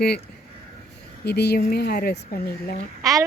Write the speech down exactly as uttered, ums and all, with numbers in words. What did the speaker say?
இதையுமே ஹார்வெஸ்ட் பண்ணிடலாம்.